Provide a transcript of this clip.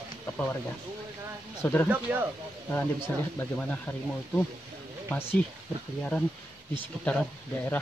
Apa warga. Saudara, Anda bisa lihat bagaimana harimau itu masih berkeliaran di sekitaran daerah.